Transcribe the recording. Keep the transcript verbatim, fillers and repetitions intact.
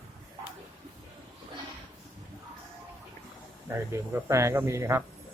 ได้ดื่มกาแฟก็มีนะครับ